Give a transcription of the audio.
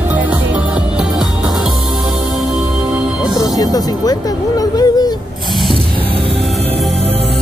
Otros 150 bolas, baby.